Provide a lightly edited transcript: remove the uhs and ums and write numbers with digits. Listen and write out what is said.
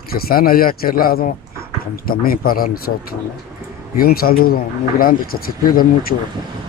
Que están allá a aquel lado, como también para nosotros, ¿no? Y un saludo muy grande, que se cuiden mucho.